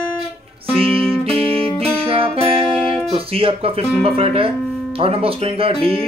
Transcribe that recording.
C D D sharp F। तो सी आपका fifth number freight है, third number string का डी।